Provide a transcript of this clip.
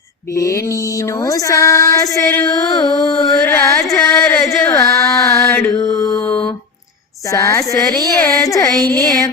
બેનીનું સાસરું રાજા રજવાડું, સાસરીએ જઈને.